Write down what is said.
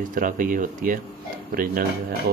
इस तरह का ये होती है ओरिजिनल जो है।